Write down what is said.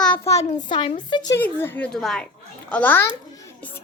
Falcon sarmışsa çelik zırhlı duvar olan.